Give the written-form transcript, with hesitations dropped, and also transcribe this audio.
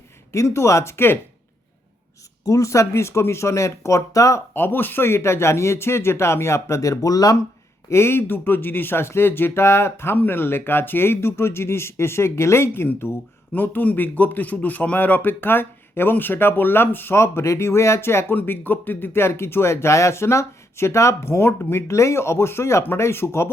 কিন্তু আজকের school service কমিশনের কর্তা অবশ্যই এটা জানিয়েছে, যেটা আমি আপনাদের বললাম, এই দুটো জিনিস আসলে, যেটা থাম্বনেল লেখা আছে, এই দুটো জিনিস এসে গেলেই কিন্তু নতুন বিজ্ঞপ্তি শুধু সময়ের অপেক্ষায়। এবং সেটা বললাম সব রেডি হয়ে আছে, এখন বিজ্ঞপ্তি দিতে আর কিছু যায় আসে না, সেটা ভোট মিটলেই অবশ্যই আপনারা এই সুখবর।